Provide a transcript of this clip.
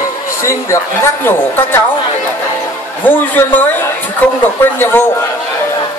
Xin được nhắc nhủ các cháu, vui duyên mới thì không được quên nhiệm vụ.